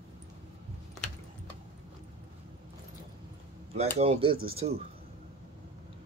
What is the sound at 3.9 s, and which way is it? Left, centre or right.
Speech, right.